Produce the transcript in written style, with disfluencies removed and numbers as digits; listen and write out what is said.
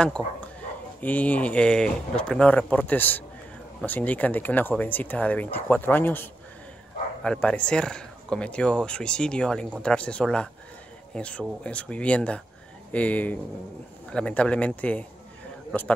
Blanco. Y los primeros reportes nos indican de que una jovencita de 24 años, al parecer, cometió suicidio al encontrarse sola en su vivienda. Lamentablemente, los